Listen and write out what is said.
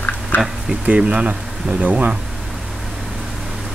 Đây, cái kim nó nè, đầy đủ ha.